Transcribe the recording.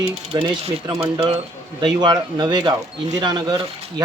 गणेश मित्र मंडळ दहिवाळ नवेगाव इंदिरानगर.